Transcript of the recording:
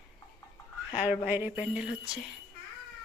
আর বাইরে প্যান্ডেল হচ্ছে।